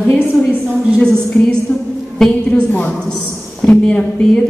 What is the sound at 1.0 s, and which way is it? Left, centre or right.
A woman's voice, centre.